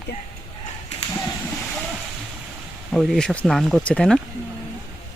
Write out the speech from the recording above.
ওইদিকে সব স্নান করছে, তাই না?